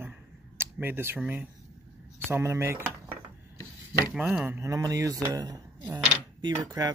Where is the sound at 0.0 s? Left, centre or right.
Centre.